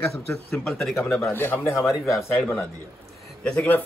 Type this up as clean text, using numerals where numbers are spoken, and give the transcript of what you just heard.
का सबसे सिंपल तरीका हमने बना दिया, हमने हमारी वेबसाइट बना दी है। जैसे कि मैं